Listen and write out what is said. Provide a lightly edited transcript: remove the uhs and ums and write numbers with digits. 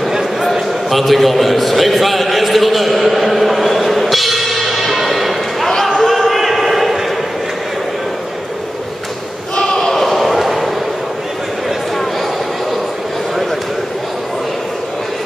Patrick Gomez, ringfrei, erste Runde.